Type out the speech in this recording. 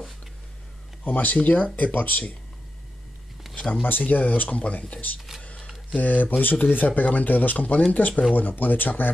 o masilla epoxi, o sea, masilla de dos componentes. Podéis utilizar pegamento de dos componentes, pero bueno, puede chorrear.